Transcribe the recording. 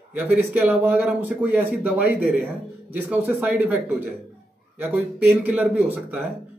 या फिर इसके अलावा अगर हम उसे कोई ऐसी दवाई दे रहे हैं जिसका उसे साइड इफेक्ट हो जाए, या कोई पेन किलर भी हो सकता है।